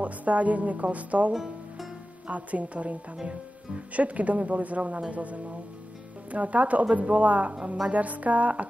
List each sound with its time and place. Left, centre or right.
0.0 s speech: right
1.3 s music: centre
2.2 s speech: right